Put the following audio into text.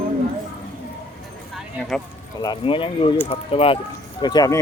นะครับ ตลาดงัวยังอยู่อยู่ครับ แต่ว่าแถบนี้